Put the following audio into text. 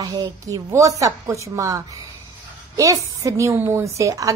है कि वो सब कुछ माँ इस न्यू मून से।